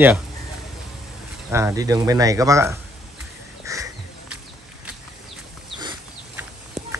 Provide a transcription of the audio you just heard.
Nhỉ? À, đi đường bên này các bác ạ.